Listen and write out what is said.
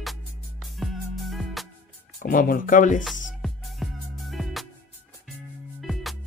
Acomodamos los cables.